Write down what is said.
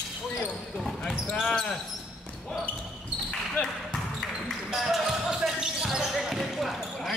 Nice pass.